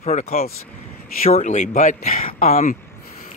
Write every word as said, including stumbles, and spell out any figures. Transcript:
Protocols shortly, but um,